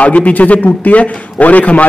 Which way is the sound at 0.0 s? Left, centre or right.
Left.